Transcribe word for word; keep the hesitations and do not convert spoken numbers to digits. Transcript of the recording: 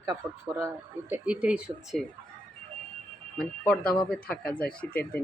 কাপড় পরা, এটা এটাই হচ্ছে মানে পর্দাভাবে থাকা যায় শীতের দিন।